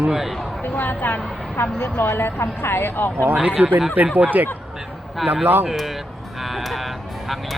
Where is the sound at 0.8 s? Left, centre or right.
Left.